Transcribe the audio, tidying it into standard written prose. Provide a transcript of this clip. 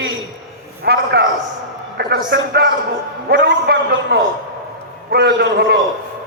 মার্কাজ, একটা সেন্টার গড়ে উঠবার জন্য প্রয়োজন হলো।